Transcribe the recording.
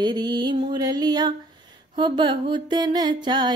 तेरी मुरलिया हो बहुत नचाए।